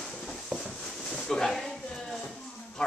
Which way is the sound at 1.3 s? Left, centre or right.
Centre.